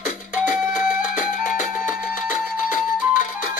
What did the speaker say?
(no speech)